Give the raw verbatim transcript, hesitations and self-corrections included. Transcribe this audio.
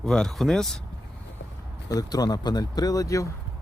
Вверх-вниз. Електронна панель приладів.